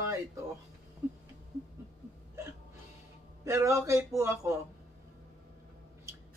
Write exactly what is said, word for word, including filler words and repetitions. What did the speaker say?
Ito. Pero okay po ako.